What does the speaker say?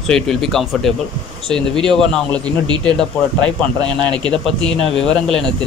So it will be comfortable. So இந்த வீடியோவை நான் உங்களுக்கு இன்னும் டீட்டெயில்டாக போட ட்ரை பண்ணுறேன். ஏன்னா எனக்கு இதை பற்றின விவரங்கள் எனக்கு.